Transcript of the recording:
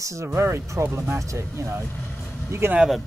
This is a very problematic, you know, you can have a